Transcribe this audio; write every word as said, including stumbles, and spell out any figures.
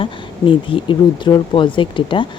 নিধি রুদ্রর project এটা।